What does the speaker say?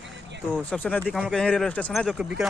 तो सबसे नज़दीक हम लोग का यही रेलवे स्टेशन है जो कि विक्रम।